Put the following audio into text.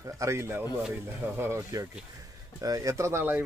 അറിയില്ല, ഒന്നും അറിയില്ല. Okay okay. എത്ര നാളായി?